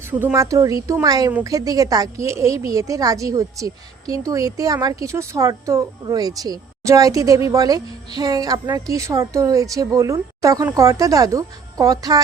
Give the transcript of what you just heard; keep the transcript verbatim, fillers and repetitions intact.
শুধুমাত্র ঋতু মায়ের মুখের দিকে তাকিয়ে এই বিয়েতে রাজি হচ্ছি, কিন্তু এতে আমার কিছু শর্ত রয়েছে। জয়তী দেবী বলে, হ্যাঁ, আপনার কি শর্ত রয়েছে বলুন। তখন কর্তা দাদু কথা।